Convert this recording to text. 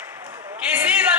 Que siga.